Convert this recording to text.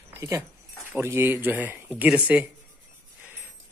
ठीक है। और ये जो है गिर से।